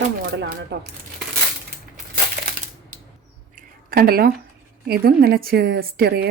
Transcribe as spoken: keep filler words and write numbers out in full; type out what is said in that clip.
മോഡലാണ് കേട്ടോ. കണ്ടല്ലോ, ഇതും നല്ല ചെറിയ.